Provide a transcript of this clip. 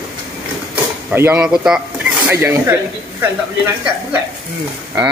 Sayanglah kotak. Sayang. Bukan tak boleh nak angkat, berat.